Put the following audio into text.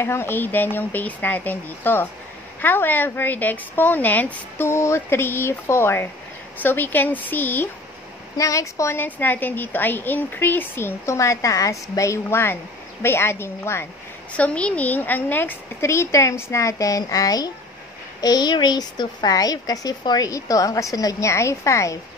A din yung base natin dito. However, the exponents, 2, 3, 4. So, we can see ng exponents natin dito ay increasing, tumataas by 1, by adding 1. So, meaning, ang next 3 terms natin ay a raised to 5, kasi 4 ito, ang kasunod niya ay 5.